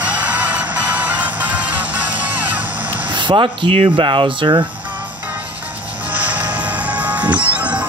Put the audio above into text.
Fuck you, Bowser.